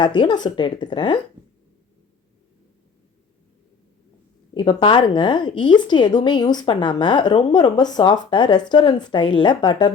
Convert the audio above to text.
எல்லாத்தையும் நான் சுட்டு எடுத்துக்கிறேன். இப்போ பாருங்கள், ஈஸ்ட் எதுவுமே யூஸ் பண்ணாமல் ரொம்ப ரொம்ப சாஃப்டாக ரெஸ்டாரண்ட் ஸ்டைலில் பட்டர்.